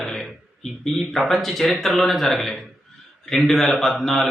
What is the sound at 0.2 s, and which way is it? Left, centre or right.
A man's voice, centre.